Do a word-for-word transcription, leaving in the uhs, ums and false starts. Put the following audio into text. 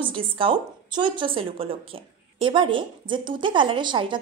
Discount চৈত্র sell উপলক্ষে। এবারে যে তুতে কালারের শাড়িটা।